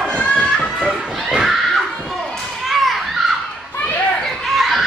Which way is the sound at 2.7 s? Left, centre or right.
Centre.